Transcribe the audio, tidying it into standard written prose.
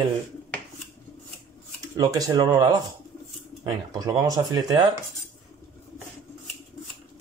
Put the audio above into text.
Lo que es el olor al ajo. Venga, pues lo vamos a filetear.